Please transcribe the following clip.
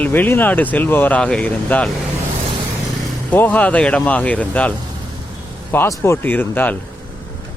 வெளிநாடு செல்பவராக இருந்தால், போகாத இடமாக இருந்தால், பாஸ்போர்ட் இருந்தால்.